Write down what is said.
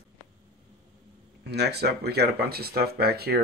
Next up, we got a bunch of stuff back here.